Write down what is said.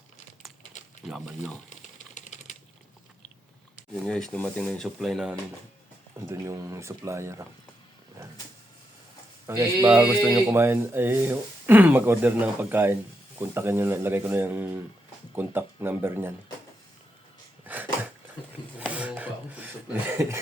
Laban na. Yun guys, dumating na yung supply namin. Andun yung supplier. Ayan. Ah, guys, baka gusto nyo kumain, ay mag-order ng pagkain. Kontakin nyo na, lagay ko na yung contact number niyan.